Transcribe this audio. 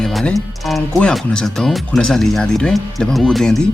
ပါတယ်။1973 84ရာသီတွင်လီဗာပူးအသင်းသည်